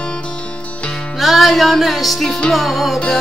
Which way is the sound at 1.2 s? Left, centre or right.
Centre.